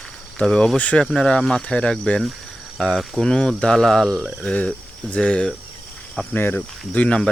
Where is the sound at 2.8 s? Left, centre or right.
Centre.